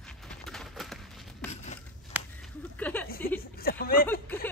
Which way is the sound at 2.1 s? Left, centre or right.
Centre.